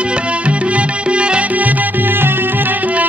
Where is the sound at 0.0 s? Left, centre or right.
Right.